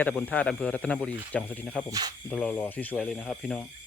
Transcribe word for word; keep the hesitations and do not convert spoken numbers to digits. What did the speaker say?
ตำบลธาตุอำเภอรัตนบุรีจังหวัดสุรินทร์นะครับผมหล่อๆสวยๆเลยนะครับพี่น้อง